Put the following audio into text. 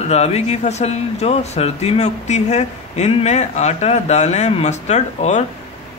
रबी की फसल जो सर्दी में उगती है, इनमें आटा, दालें, मस्टर्ड और।